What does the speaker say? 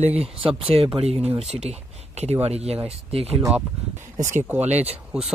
की सबसे बड़ी यूनिवर्सिटी खेतीबाड़ी की है गाइस, देख ही लो आप इसके कॉलेज।